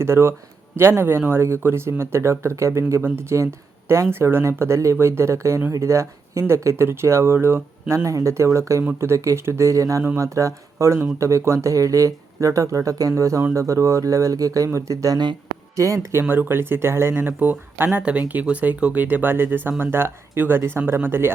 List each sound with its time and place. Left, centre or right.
0.0 s speech: right
16.3 s speech: right